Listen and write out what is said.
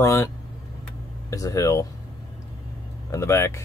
Front is a hill, and the back